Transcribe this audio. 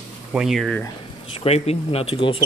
When you're scraping, not to go so